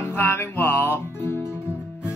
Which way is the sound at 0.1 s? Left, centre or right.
Left.